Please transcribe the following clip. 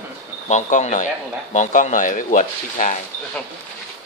มองกล้องหน่อย มองกล้องหน่อยไปอวดพี่ชาย